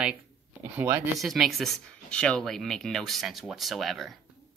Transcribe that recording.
Like, what? This just makes this show, like, make no sense whatsoever.